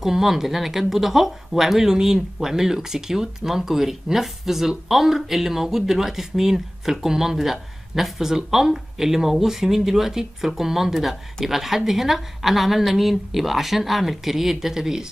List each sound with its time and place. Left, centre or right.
0.0 s speech: centre